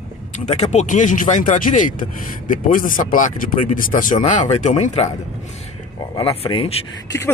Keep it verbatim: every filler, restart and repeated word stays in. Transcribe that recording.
Daqui a pouquinho a gente vai entrar à direita. Depois dessa placa de proibido estacionar, vai ter uma entrada. Ó, lá na frente. O que que